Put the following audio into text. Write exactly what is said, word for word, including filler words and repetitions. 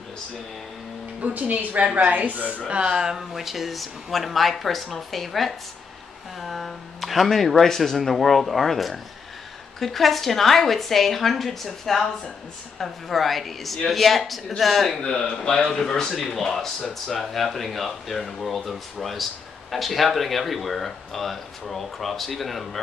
Missing Bhutanese red rice, Bhutanese red rice. Um, which is one of my personal favorites. Um, How many rices in the world are there? Good question. I would say hundreds of thousands of varieties. Yeah, it's Yet the interesting the biodiversity loss that's uh, happening out there in the world of rice. Actually happening everywhere uh, for all crops, even in America.